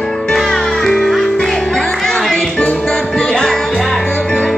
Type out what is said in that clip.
Tangan diputar-putar. Lihat, lihat.